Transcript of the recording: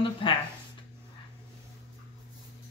The past.